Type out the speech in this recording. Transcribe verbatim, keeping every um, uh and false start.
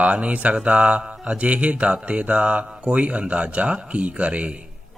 نہیں سکدا۔ اجیہے داتے دا کوئی اندازہ کی کرے؟